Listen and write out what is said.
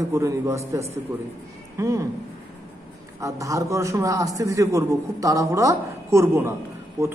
করে নিব আস্তে আস্তে করে। আর ধার করার সময় আস্তে ধীরে করব, খুব তাড়াহুড়া করব না।